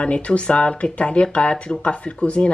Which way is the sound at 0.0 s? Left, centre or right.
Left.